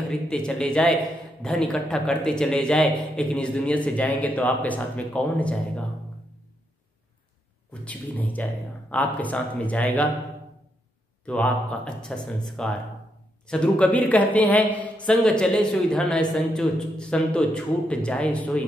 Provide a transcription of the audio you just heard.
खरीदते चले जाए, धन इकट्ठा करते चले जाए, लेकिन इस दुनिया से जाएंगे तो आपके साथ में कौन जाएगा? कुछ भी नहीं जाएगा। आपके साथ में जाएगा तो आपका अच्छा संस्कार। सदगुरु कबीर कहते हैं, संग चले सोई धन है संतो छूट जाए सोई।